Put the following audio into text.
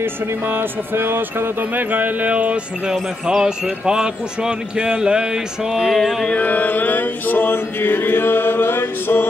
Ήσουν ημάς ο Θεός κατά το μέγα ελέος σου, δεομεθά σου επάκουσον και ελέησον. Κύριε ελέησον, Κύριε ελέησον.